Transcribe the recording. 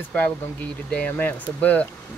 It's probably gonna give you the damn answer, but